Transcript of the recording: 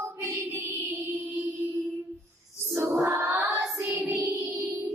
Suhasini.